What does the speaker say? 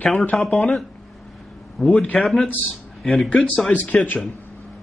Countertop on it, wood cabinets, and a good sized kitchen.